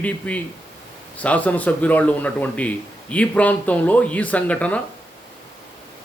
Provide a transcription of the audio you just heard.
TDP శాసనసభ్యురాళ్ళు ఉన్నటువంటి ఈ ప్రాంతంలో ఈ సంఘటన.